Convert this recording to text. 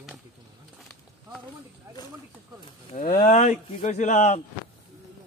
এই কি কইছিলাম?